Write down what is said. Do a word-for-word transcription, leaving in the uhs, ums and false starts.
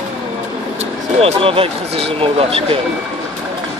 سوا سوا باك خص الموضوع شكال.